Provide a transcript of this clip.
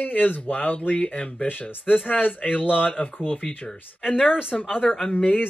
Is wildly ambitious. This has a lot of cool features. And there are some other amazing